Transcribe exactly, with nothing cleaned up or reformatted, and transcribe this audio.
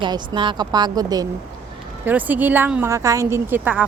Guys, nakakapagod din. Pero sige lang, makakain din kita.